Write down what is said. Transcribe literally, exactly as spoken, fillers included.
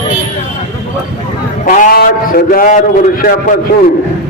पाच हजार वर्षापासून.